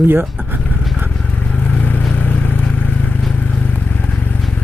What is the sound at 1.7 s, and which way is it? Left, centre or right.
Vehicle, left.